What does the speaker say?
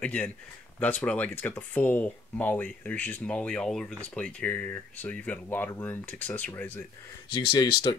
Again, that's what I like. It's got the full MOLLE. There's just MOLLE all over this plate carrier, so you've got a lot of room to accessorize it. As you can see, I just stuck